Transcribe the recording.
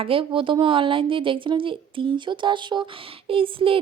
আগে প্রথমে অনলাইন দিয়ে দেখছিলাম যে 300-400 এই স্লেট।